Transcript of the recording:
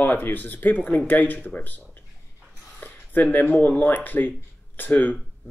Live users, if people can engage with the website, then they're more likely to